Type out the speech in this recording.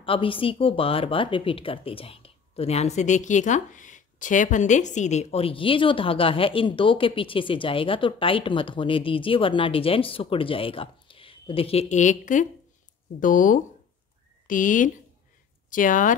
अब इसी को बार बार रिपीट करते जाएंगे। तो ध्यान से देखिएगा, 6 फंदे सीधे, और ये जो धागा है इन दो के पीछे से जाएगा, तो टाइट मत होने दीजिए वरना डिजाइन सिकुड़ जाएगा। तो देखिए 1 2 3 4।